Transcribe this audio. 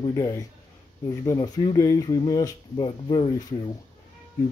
Every day. There's been a few days we missed, but very few. You